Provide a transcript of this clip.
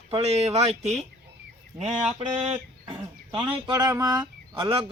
મગફળી વાવી ને આપણે ત્રણેય પડામાં અલગ.